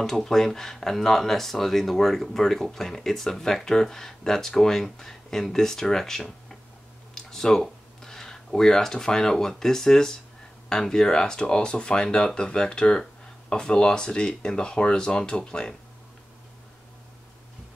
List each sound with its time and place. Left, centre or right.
0.0 s speech: centre